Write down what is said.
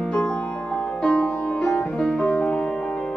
(no speech)